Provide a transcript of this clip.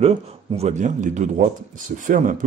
On voit bien, les deux droites se ferment un peu.